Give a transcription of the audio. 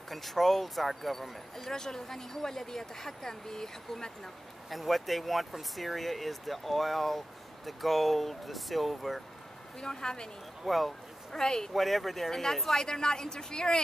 Controls our government. الرجل الغني هو الذي يتحكم بحكومتنا. And what they want from Syria is the oil, the gold, the silver. We don't have any. Well, whatever there is. And that's why they're not interfering.